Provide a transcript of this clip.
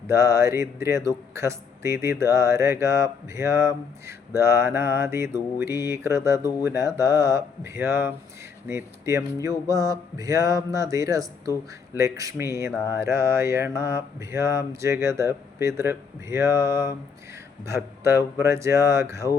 ദാരിദ്ര്യദുഃഖസ്ഥിതിദാരകാഭ്യാം ദാനാദിദൂരീകൃതദൂനതാഭ്യാം നിത്യം യുവാഭ്യാം നതിരസ്തു ലക്ഷ്മീനാരായണാഭ്യാം ജഗദപിതൃഭ്യാം. ഭക്തവ്രജാഘൗ.